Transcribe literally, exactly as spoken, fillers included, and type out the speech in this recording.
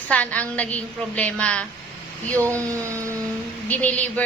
Ang naging problema yung dineliver.